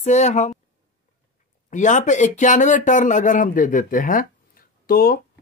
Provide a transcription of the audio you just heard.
से हम यहाँ पे 91 टर्न अगर हम दे देते हैं तो।